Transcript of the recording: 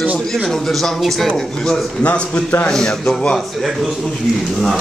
Именно в державну установу. У нас питання до вас, як до слуги. До нас.